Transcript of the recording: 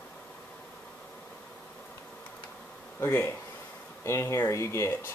Okay, in here you get